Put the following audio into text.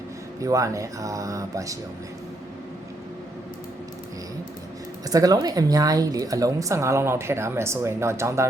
ပြီးတော့လည်းပါရှိအောင်မယ်။အေးစကားလုံးတွေအများကြီးလေအလုံး15လုံးလောက်ထည့်ထားမယ်ဆိုရင်တော့ကျောင်းသား